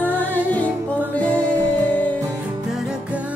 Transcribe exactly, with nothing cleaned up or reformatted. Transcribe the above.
पाउने। तर।